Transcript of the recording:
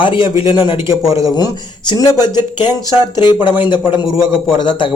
ஆர்யா வில்லனா நடிக்க போகிறதாவும் சின்ன பட்ஜெட் கேங்ஸ்டர் திரைப்படமாக இந்த படம் உருவாக்க போகிறதா தகவல்.